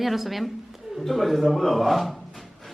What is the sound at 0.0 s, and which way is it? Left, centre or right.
A man's voice, centre.